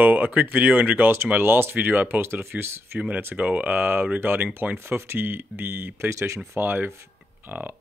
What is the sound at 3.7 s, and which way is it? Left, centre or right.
Speech, right.